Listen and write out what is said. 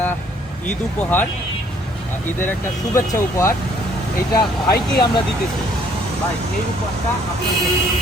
ঈদ উপহার, ঈদের একটা শুভেচ্ছা উপহার, এটা ভাইকেই আমরা দিতেছি। ভাই, এই উপহারটা আপনার জন্য।